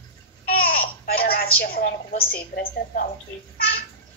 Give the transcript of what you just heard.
Olha lá a tia falando com você, presta atenção aqui.